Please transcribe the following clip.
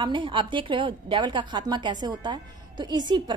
सामने आप देख रहे हो डेविल का खात्मा कैसे होता है। तो इसी।